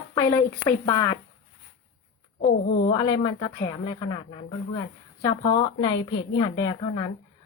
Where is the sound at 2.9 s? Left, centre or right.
Centre.